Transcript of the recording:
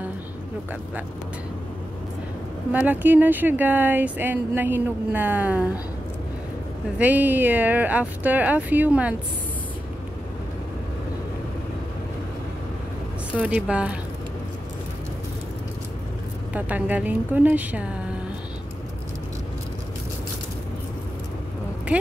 Look at that. Malaki na siya, guys, and nahinog na. There, after a few months. So, diba? Tatanggalin ko na siya. Okay.